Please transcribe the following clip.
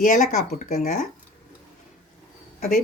ஏலக்காய் போட்டுக்கோங்க. அதே.